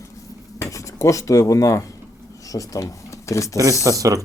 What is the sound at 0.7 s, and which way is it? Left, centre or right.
Speech, left.